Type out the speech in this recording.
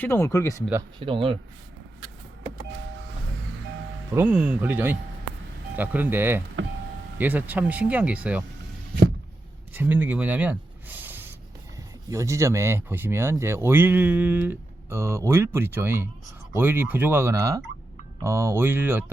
시동을 걸겠습니다. 시동을 부릉 걸리죠. 자, 그런데 여기서 참 신기한 게 있어요. 재밌는 게 뭐냐면 요 지점에 보시면 이제 오일불 있죠. 오일이 부족하거나 오일.